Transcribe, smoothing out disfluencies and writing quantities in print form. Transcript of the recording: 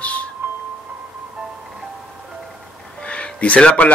Dice la palabra.